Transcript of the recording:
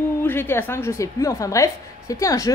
GTA 5, je sais plus, enfin bref, c'était un jeu.